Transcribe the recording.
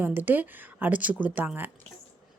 வந்துட்டு அடித்து கொடுத்தாங்க.